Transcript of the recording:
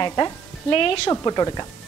ആയിട്ട് ലേശം ഉപ്പിട്ട് കൊടുക്കാം.